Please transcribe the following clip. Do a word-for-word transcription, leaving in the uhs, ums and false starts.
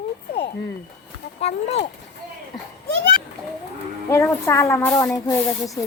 হুম। এ দেখো চাল আমারও অনেক হয়ে গেছে।